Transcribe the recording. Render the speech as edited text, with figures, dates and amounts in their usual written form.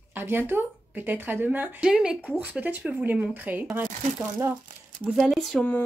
À bientôt, peut-être à demain. J'ai eu mes courses, peut-être je peux vous les montrer. Un truc en or. Vous allez sur mon